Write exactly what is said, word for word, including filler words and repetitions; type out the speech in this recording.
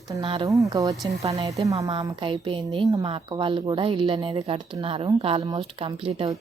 ఇంకా వచ్చిన పని అయితే మా మామకి అయిపోయింది. ఇంకా మా అక్క వాళ్ళు కూడా ఇల్లు అనేది కడుతున్నారు. ఇంకా ఆల్మోస్ట్ కంప్లీట్ అవుతుంది.